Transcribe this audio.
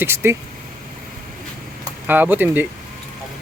60? Aabot hindi.